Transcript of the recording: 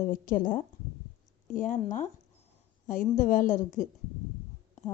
வைக்கலை. ஏன்னா இந்த வேலை இருக்குது.